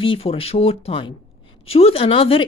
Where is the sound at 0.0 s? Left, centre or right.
Left.